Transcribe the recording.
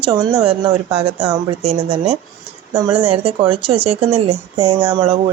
ചുവന്ന് വരുന്ന ഒരു പാകത്താകുമ്പോഴത്തേനും തന്നെ നമ്മൾ നേരത്തെ കുഴച്ച് വെച്ചേക്കുന്നില്ലേ തേങ്ങ, മുളക്.